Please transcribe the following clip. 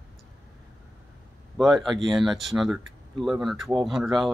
But again, that's another $1,100 or $1,200.